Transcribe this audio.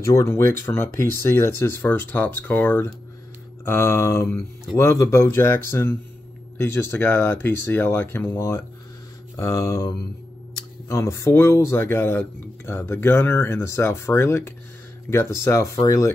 Jordan Wicks for my PC. That's his first Topps card. Love the Bo Jackson. He's just a guy that I PC. I like him a lot. On the foils, I got the Gunner and the Sal Frelick. Got the Sal Frelick.